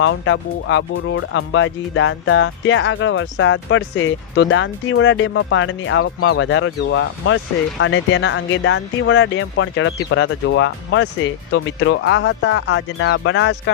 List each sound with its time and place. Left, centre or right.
0.0 s speech: left